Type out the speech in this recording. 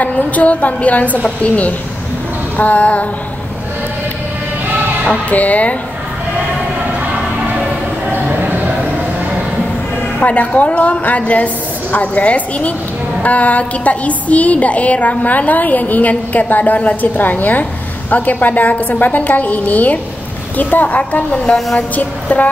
Muncul tampilan seperti ini. Oke. Pada kolom address ini kita isi daerah mana yang ingin kita download citranya. Oke, pada kesempatan kali ini kita akan mendownload citra.